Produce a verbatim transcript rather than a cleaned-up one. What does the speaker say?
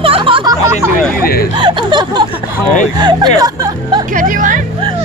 I didn't do it, you did. All right, here. Can I do one?